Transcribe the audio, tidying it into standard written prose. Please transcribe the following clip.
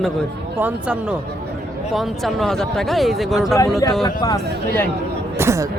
55,000 টাকা। এই যে গরুটা মূলত।